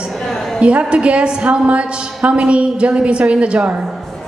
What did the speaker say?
You have to guess how many jelly beans are in the jar.